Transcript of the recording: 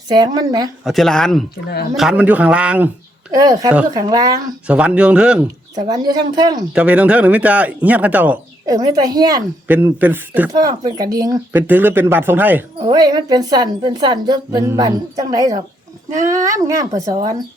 แสงมันแหม เอาทีละอัน ขันมันอยู่ข้างล่าง เออขันอยู่ข้างล่าง สวรรค์อยู่ข้างเทิง สวรรค์อยู่ทางเทิง เจ้าเวทข้างเทิงนี่มีแต่เฮียนเขาเจ้า เออมีแต่เฮียน เป็นตึก เป็นทองเป็นกระดิ่ง เป็นตึกหรือเป็นบัตรทรงไทย โอ้ย มันเป็นสั้นเป็นสั้นอยู่เป็นบันจังไดดอก งามงามกว่าสวรรค์